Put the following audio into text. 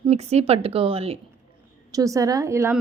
Mixie పట్టుకోవాలి. చూసారా, ఇలా.